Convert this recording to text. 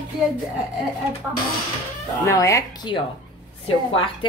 Aqui é pra mostrar. Não, é aqui, ó. Seu quarto é.